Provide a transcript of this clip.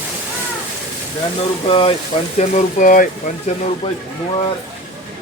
92 रुपये, 95 रुपये, 95 रुपये झुमर.